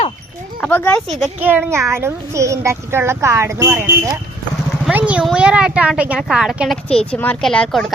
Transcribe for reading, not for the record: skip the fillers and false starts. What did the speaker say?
അപ്പോൾ ഗൈസ്, ഇതൊക്കെയാണ് ഞാനും ഉണ്ടാക്കിയിട്ടുള്ള കാർഡ് എന്ന് പറയണത്. നമ്മൾ ന്യൂ ഇയർ ആയിട്ടാണ് ട്ടോ ഇങ്ങനെ കാർഡൊക്കെ ഉണ്ടാക്കി ചേച്ചിമാർക്ക് എല്ലാവർക്കും കൊടുക്കുക.